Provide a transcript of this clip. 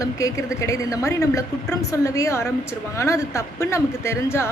கேட்கறது கிடையாது, இந்த மாதிரி நம்மளை குற்றம் சொல்லவே ஆரம்பிச்சிருவாங்க. ஆனால் அது தப்புன்னு நமக்கு தெரிஞ்சால்.